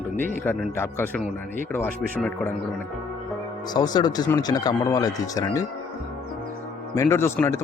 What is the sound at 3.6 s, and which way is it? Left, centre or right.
Speech, centre.